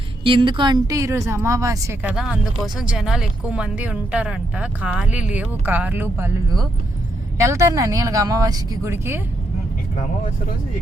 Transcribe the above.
ఎందుకంటే ఈరోజు అమావాస్య కదా, అందుకోసం జనాలు ఎక్కువ మంది ఉంటారంట. ఖాళీ లేవు కార్లు బళ్ళు. వెళ్తారు నాని ఇలాగ అమావాస్యకి గుడికి? ఇక్కడ అమావాస్య రోజు.